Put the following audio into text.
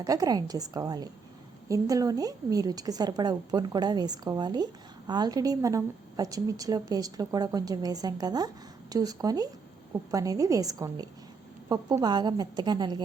Grind చేసుకోవాలి. ఇందులోనే మీ రుచికి సరిపడా ఉప్పును కూడా వేసుకోవాలి. ఆల్రెడీ మనం పచ్చిమిర్చిలో పేస్ట్లో కూడా కొంచెం వేసాం కదా, చూసుకొని ఉప్పు అనేది వేసుకోండి. పప్పు బాగా మెత్తగా నలిగే.